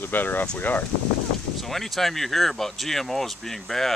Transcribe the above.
The better off we are. So anytime you hear about GMOs being bad,